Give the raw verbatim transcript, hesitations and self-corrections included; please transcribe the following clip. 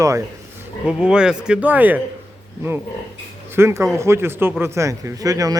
Бо буває, скидає, ну, свинка в охоті сто відсотків. Сьогодні в